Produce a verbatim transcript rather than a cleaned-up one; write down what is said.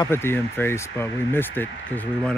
Up at the Emface, but we missed it because we went